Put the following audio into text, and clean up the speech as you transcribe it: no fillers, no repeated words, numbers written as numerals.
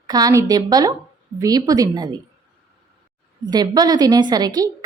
కానీ దెబ్బలు వీపు తిన్నది. దెబ్బలు తినేసరికి.